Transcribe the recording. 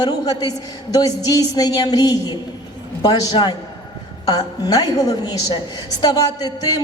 Рухатись до здійснення мрії, бажань. А найголовніше – ставати тим,